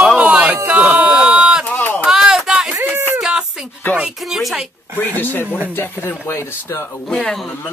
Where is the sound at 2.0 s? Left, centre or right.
Centre.